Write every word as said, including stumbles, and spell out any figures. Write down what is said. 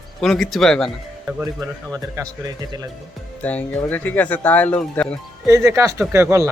কোনো কিচ্ছু পাইবা না। গরিব মানুষ, আমাদের কাজ করে খেতে লাগবে। তাই বলে ঠিক আছে, তাহলে। এই যে কাজটা করলাম।